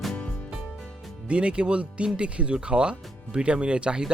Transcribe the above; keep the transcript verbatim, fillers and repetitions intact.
দিনে কেবল তিনটি খেজুর খাওয়া ভিটামিনের চাহিদা।